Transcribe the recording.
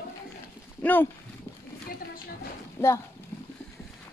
Nu. Da.